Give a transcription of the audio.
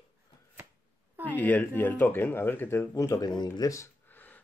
Y el token, a ver que te, un token en inglés.